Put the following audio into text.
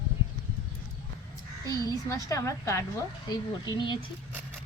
এই ইলিশ মাছটা আমরা কাটবো, এই বটি নিয়েছি।